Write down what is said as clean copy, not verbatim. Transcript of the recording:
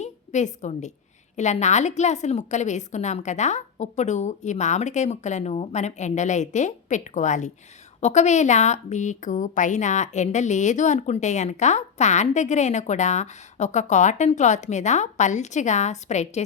వేసుకోండి. ఇలా 4 గ్లాసులు ముక్కలు వేసుకున్నాం కదా! ఇప్పుడు ఈ మామిడికాయ ముక్కలను మనం ఎండలో అయితే పెట్టుకోవాలి. ఒకవేళ మీకు పైన ఎండ లేదు అనుకుంటే గనక ఫ్యాన్ దగ్గరైనా కూడా ఒక కాటన్ క్లాత్ మీద పల్చగా స్ప్రెడ్.